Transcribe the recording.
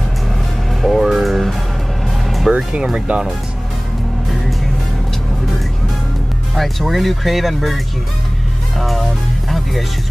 Or Burger King or McDonald's? Burger King. Burger King. Alright, so we're gonna do Crave and Burger King. I hope you guys choose.